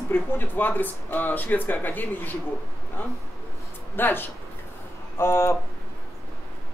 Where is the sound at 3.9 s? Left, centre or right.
Left.